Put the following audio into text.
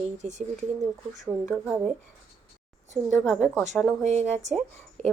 এই রেসিপিটি কিন্তু খুব সুন্দরভাবে কষানো হয়ে গেছে।